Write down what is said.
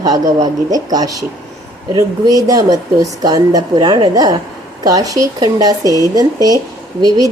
ಭಾಗವಾಗಿದೆ ಕಾಶಿ. ಋಗ್ವೇದ ಮತ್ತು ಸ್ಕಾಂದ ಪುರಾಣದ ಕಾಶಿಖಂಡ ಸೇರಿದಂತೆ ವಿವಿಧ.